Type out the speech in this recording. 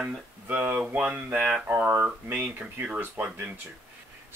The one that our main computer is plugged into.